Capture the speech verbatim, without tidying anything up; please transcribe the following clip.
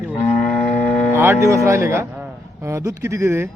आठ दिवस राहिले का? अं, दूध किती देते?